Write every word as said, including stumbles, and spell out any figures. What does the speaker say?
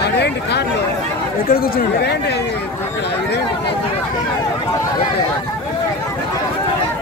ఎక్కడ కూర్చుని?